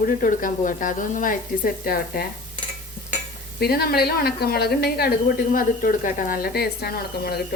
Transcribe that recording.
കൂടി ഇട്ട് കൊടുക്കാൻ പോകട്ടെ. അതൊന്ന് വഴറ്റി സെറ്റ് ആവട്ടെ. പിന്നെ നമ്മളിൽ ഉണക്കമുളക് ഉണ്ടെങ്കിൽ കടുക് പൊട്ടിക്കുമ്പോൾ അത് ഇട്ട് കൊടുക്കാം കേട്ടോ. നല്ല ടേസ്റ്റാണ് ഉണക്കമുളക് ഇട്ട്.